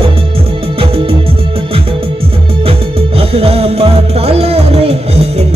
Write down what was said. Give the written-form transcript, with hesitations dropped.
अखड़ा माताला रे।